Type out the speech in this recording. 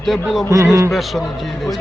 Де була можливість перша неділя.